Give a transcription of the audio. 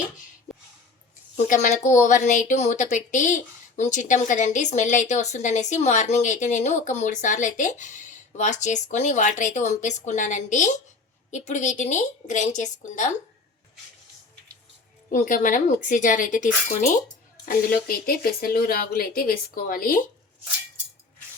ఇంకా మనకు over night మూత పెట్టి ఉంచింటాం కదండి, స్మెల్ అయితే వస్తుందనేసి మార్నింగ్ అయితే నేను ఒక 3 సార్లు అయితే వాష్ చేసుకొని వాటర్ అయితే వంపేసుకున్నానండి. ఇప్పుడు వీటిని గ్రైండ్ చేసుకుందాం. ఇంకా మనం మిక్సీ జార్ అయితే తీసుకొని అందులోకి అయితే పెసలు రాగులు అయితే వేసుకోవాలి.